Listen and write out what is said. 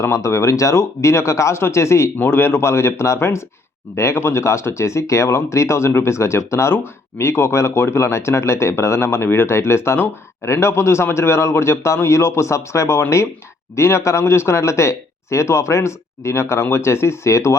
మనతో వివరించారు. దీని యొక్క కాస్ట్ వచ్చేసి 3000 రూపాయలుగా చెప్తున్నారు ఫ్రెండ్స్. డేగపుంజు కాస్ట్ వచ్చేసి కేవలం 3000 రూపీస్గా చెప్తున్నారు. మీకు ఒకవేళ కోడిపిల్ల నచ్చినట్లయితే బ్రదర్ నెంబర్ని వీడియో టైటిల్ ఇస్తాను. రెండో పుంజుకు సంబంధించిన వివరాలు కూడా చెప్తాను. ఈలోపు సబ్స్క్రైబ్ అవ్వండి. దీని యొక్క రంగు చూసుకున్నట్లయితే సేతువా ఫ్రెండ్స్. దీని యొక్క రంగు వచ్చేసి సేతువ.